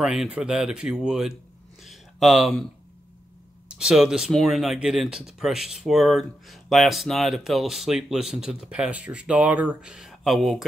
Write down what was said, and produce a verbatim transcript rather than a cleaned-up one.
Praying for that if you would. Um, so this morning I get into the precious word. Last night I fell asleep listening to the pastor's daughter. I woke